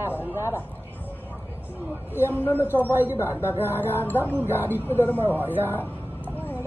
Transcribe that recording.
Em nó cho vay cái bản bà gà gà giáp luôn gà bịt bây giờ nó mà hỏi gà.